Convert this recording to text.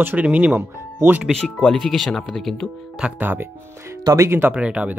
বছরের minimum post basic qualification আপনাদের কিন্তু থাকতে হবে, তবেই কিন্তু আপনারা এটা আবেদন।